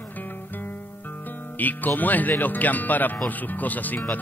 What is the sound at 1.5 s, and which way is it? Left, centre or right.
Speech, left.